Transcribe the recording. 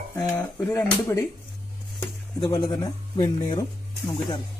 ഒരു 2 പിടി ഇതുപോലെ തന്നെ വെണ്ണീറും നമുക്ക് ചേർക്കാം.